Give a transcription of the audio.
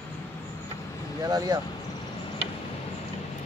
Ya la ha liado.